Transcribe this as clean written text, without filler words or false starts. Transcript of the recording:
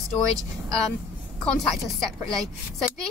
Storage, contact us separately. So this